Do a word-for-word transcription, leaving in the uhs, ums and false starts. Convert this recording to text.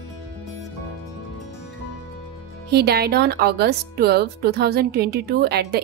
He died on August twelfth, two thousand twenty-two at the